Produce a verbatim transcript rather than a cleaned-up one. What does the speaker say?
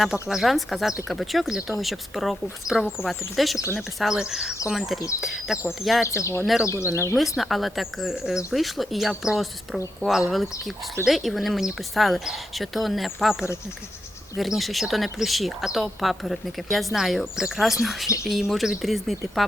На баклажан сказати кабачок для того, щоб спровокувати людей, щоб вони писали коментарі. Так от, я цього не робила навмисно, але так вийшло, і я просто спровокувала велику кількість людей, і вони мені писали, що то не папоротники. Вірніше, що то не плющі, а то папоротники. Я знаю прекрасно і можу відрізнити.